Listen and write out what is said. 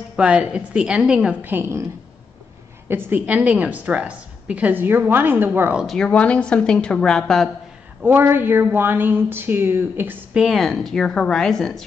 But it's the ending of pain. It's the ending of stress, because you're wanting the world. You're wanting something to wrap up, or you're wanting to expand your horizons.